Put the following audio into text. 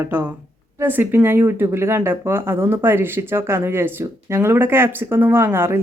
കേട്ടോ. റെസിപ്പി ഞാൻ യൂട്യൂബിൽ കണ്ടപ്പോൾ അതൊന്ന് പരീക്ഷിച്ച് നോക്കാമെന്ന് വിചാരിച്ചു. ഞങ്ങളിവിടെ ക്യാപ്സിക്കം ഒന്നും വാങ്ങാറില്ല.